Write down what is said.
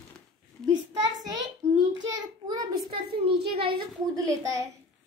बिस्तर से नीचे, पूरा बिस्तर से नीचे गाइस कूद लेता है।